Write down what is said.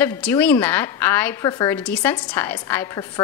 Of doing that, I prefer to desensitize. I prefer